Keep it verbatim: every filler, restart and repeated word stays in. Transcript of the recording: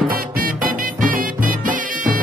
(no speech)